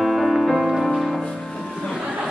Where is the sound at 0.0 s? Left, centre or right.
Centre.